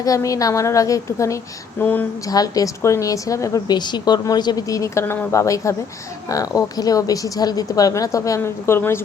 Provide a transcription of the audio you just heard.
আমি নামানোর আগে একটুখানি নুন ঝাল টেস্ট করে নিয়েছিলাম। এবার বেশি গোলমরিচ আমি দিইনি, কারণ আমার বাবাই খাবে, ও খেলে ও বেশি ঝাল দিতে পারবে না। তবে আমি গোলমরিচ।